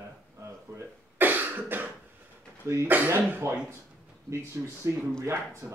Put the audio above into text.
there for it. The endpoint needs to receive and react to